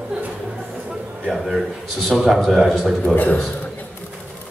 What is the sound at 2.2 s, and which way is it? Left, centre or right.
Speech, centre.